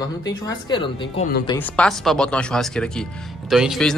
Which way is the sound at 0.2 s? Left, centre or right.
Centre.